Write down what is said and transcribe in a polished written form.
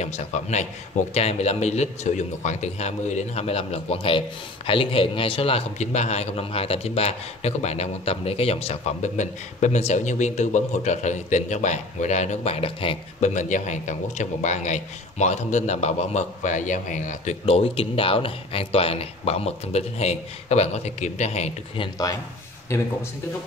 Dòng sản phẩm này, một chai 15 ml sử dụng được khoảng từ 20 đến 25 lần quan hệ. Hãy liên hệ ngay số line 0932 052 893 nếu các bạn đang quan tâm đến cái dòng sản phẩm bên mình. Bên mình sẽ có nhân viên tư vấn hỗ trợ thật nhiệt tình cho bạn. Ngoài ra nếu các bạn đặt hàng, bên mình giao hàng toàn quốc trong vòng 3 ngày. Mọi thông tin đảm bảo bảo mật và giao hàng là tuyệt đối kín đáo này, an toàn này, bảo mật thông tin khách hàng. Các bạn có thể kiểm tra hàng trước khi thanh toán. Thì mình cũng xin kết thúc.